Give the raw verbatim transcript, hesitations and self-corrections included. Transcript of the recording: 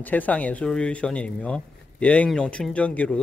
최상의 솔루션이며 여행용 충전기로.